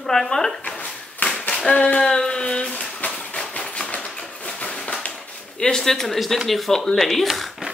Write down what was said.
Primark. Is dit en is dit in ieder geval leeg.